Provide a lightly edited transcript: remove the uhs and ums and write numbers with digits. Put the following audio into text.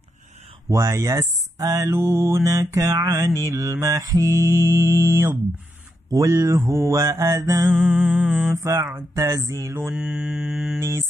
ويسألونك عن المحيض قل هو أذى فاعتزلوا النساء.